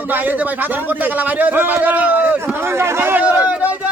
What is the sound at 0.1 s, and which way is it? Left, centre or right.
A man's voice, right.